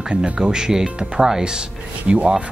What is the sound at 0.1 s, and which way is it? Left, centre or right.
Speech, right.